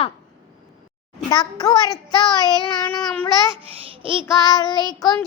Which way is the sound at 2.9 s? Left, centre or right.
Centre.